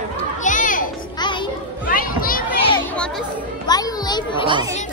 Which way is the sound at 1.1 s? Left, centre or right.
Centre.